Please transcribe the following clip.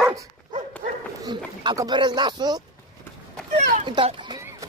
Acoperă nasul. Uite.